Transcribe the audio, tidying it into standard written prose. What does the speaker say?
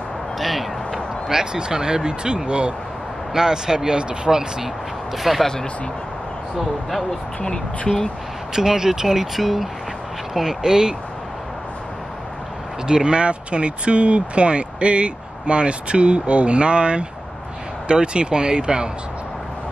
Dang, back seat's kind of heavy too. Well, not as heavy as the front seat, the front passenger seat. So that was 222.8. Let's do the math. 22.8 minus 209, 13.8 pounds.